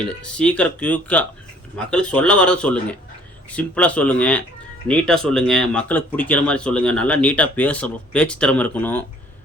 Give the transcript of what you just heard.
சீக்கிரம் குயிக்காக மக்களுக்கு சொல்ல வரதை சொல்லுங்கள். சிம்பிளாக சொல்லுங்கள், நீட்டாக சொல்லுங்கள், மக்களுக்கு பிடிக்கிற மாதிரி சொல்லுங்கள். நல்லா நீட்டாக பேசணும், பேச்சு திறமை இருக்கணும்.